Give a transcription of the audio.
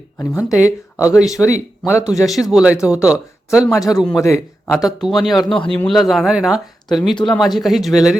आणि म्हणते, अगं ईश्वरी, मला तुझ्याशीच बोलायचं होतं, चल माझ्या रूममध्ये. आता तू आणि अर्णव हनीमूनला जाणार आहे ना, तर मी तुला माझी काही ज्वेलरी.